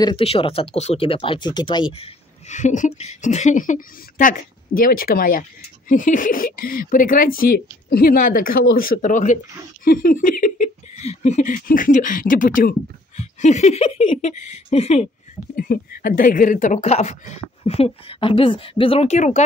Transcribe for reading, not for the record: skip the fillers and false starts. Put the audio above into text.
Говорит, еще раз откусу тебе пальчики твои. Так, девочка моя, прекрати. Не надо калошу трогать. Путю. Отдай, говорит, рукав. А без руки рука.